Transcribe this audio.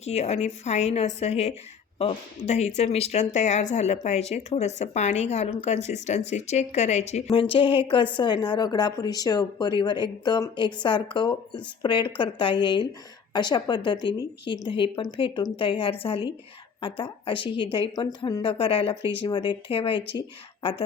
की आणि फाईन असं हे दहीचं मिश्रण तयार झालं पाहिजे. थोडंसं पाणी घालून कन्सिस्टन्सी चेक करायची. म्हणजे हे कसं आहे ना, रगडापुरी शेवपुरीवर एकदम एकसारखं स्प्रेड करता येईल अशा पद्धतीने ही दही पण फेटून तयार झाली. आता अशी ही दही पण थंड करायला फ्रीजमध्ये ठेवायची. आता.